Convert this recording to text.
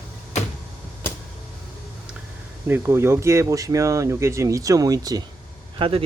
그리고 여기에 보시면 이게 지금 2.5인치 하드.